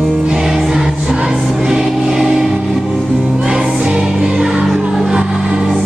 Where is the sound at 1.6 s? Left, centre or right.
Centre.